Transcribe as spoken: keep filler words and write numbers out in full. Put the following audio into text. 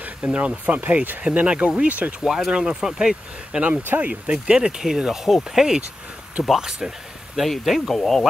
And they're on the front page. And then I go research why they're on the front page. And I'm gonna tell you, they've dedicated a whole page to Boston. They, they go all